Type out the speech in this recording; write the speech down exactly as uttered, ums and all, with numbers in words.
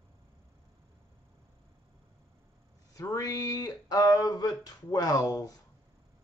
three of twelve.